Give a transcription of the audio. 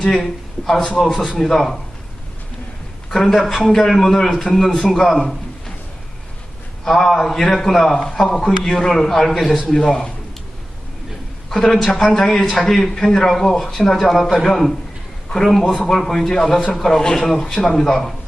알 수가 없었습니다. 그런데 판결문을 듣는 순간 아, 이랬구나 하고 그 이유를 알게 됐습니다. 그들은 재판장이 자기 편이라고 확신하지 않았다면 그런 모습을 보이지 않았을 거라고 저는 확신합니다.